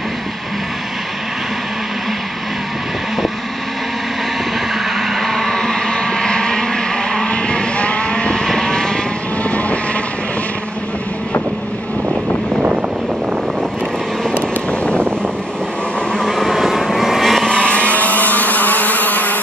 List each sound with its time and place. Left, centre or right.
4.8 s vehicle: centre
9.4 s vehicle: left
14.3 s vehicle: centre
16.1 s vehicle: centre
17.5 s vehicle: centre